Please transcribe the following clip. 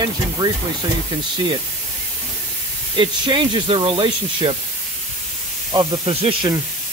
Engine briefly so you can see it. It changes the relationship of the position.